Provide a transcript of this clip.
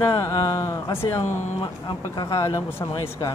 Kasi ang pagkakaalam ko sa mga scammer,